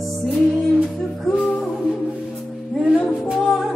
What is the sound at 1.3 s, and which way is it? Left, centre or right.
Music, left.